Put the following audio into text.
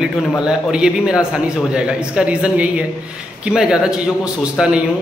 होने वाला है और ये भी मेरा आसानी से हो जाएगा। इसका रीज़न यही है कि मैं ज़्यादा चीज़ों को सोचता नहीं हूँ।